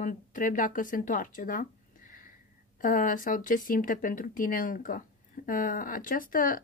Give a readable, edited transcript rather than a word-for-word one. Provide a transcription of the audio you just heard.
Întreb dacă se întoarce, da? Sau ce simte pentru tine încă. Această